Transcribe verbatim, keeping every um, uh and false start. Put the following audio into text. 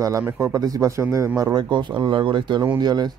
La mejor participación de Marruecos a lo largo de la historia de los mundiales.